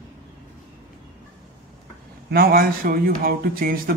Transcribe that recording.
Now I'll show you how to change the